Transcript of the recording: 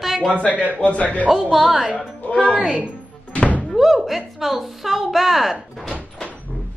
Think. 1 second, 1 second. Oh my, hurry. Woo, it smells so bad.